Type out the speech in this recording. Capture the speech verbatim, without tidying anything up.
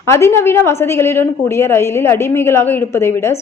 அதிநவீன வசதிகளுடன் கூடிய ரயிலில் அடிமைகளாக இருப்பதை விட.